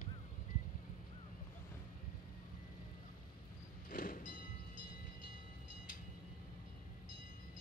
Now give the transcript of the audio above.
(no speech)